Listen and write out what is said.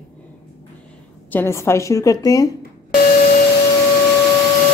चलें सफाई शुरू करते हैं।